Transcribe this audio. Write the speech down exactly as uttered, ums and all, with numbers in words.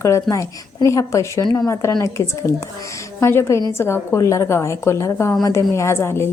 कळत नाही, पण ह्या पशूंना मात्र नक्कीच कळतं. माझ्या बहिणीचं गाव कोल्हार गाव आहे. कोल्हार गावामध्ये मी आज आलेली.